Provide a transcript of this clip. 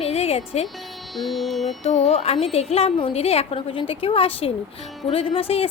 বেজে গেছে। তো আমি দেখলাম মন্দিরে এখনও পর্যন্ত কেউ আসেনি। পুরোহিত মশাই।